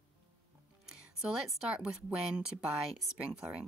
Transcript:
So let's start with when to buy spring flowering.